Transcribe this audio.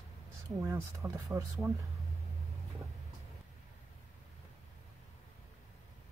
So we install the first one.